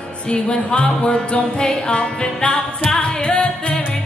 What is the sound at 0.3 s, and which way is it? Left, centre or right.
Music, left.